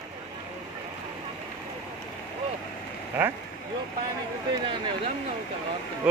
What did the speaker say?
यो पानी उतै जाने हो, जाऊँ न उता घर।